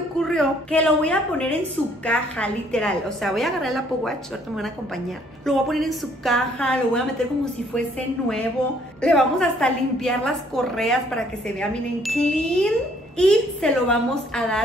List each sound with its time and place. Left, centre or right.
0.2 s a woman's voice: centre
9.0 s a woman's voice: centre